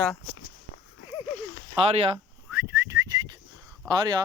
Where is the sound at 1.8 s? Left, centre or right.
Centre.